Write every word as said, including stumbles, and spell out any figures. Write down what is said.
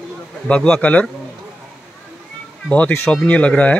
भगवा कलर बहुत ही शोभनीय लग रहा है।